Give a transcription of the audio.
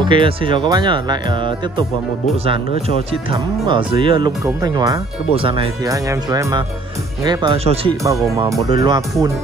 Ok, xin chào các bác nhá. Lại tiếp tục vào một bộ dàn nữa cho chị Thắm ở dưới Lông Cống, Thanh Hóa. Cái bộ dàn này thì anh em chúng em ghép cho chị bao gồm một đôi loa full.